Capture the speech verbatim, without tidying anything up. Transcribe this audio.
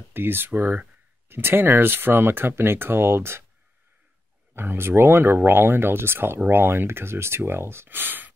These were containers from a company called, I don't know, it was Roland or Rolland? I'll just call it Rolland because there's two L's.